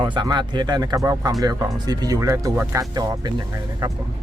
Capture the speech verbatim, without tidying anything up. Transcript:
เราสามารถ test ได้นะครับว่าความเร็วของ CPU และตัวการ์ดจอเป็นอย่างไรนะครับผม